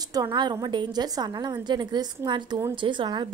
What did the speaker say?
அது ரொம்ப danger. So அதனால் வந்துட்டு எனக்கு ரிஸ்க் மாதிரி தோணுச்சு. ஸோ அதனால்.